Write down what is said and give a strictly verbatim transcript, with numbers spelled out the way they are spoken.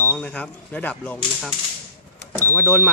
องนะครับ ระดับลงนะครับ ถามว่าโดน